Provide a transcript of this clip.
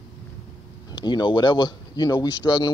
You know, whatever, you know, we struggling.